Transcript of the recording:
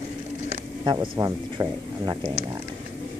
That was the one with the tray. I'm not getting that.